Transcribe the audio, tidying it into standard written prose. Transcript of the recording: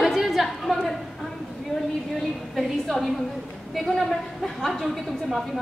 Mangal, I am really really very sorry Mangal. देखो ना, मैं हाथ जोड़ के तुमसे माफी।